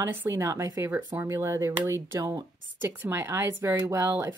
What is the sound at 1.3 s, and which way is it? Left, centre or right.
Speech, right.